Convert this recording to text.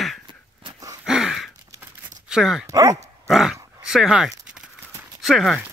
Say hi. Say hi. Say hi.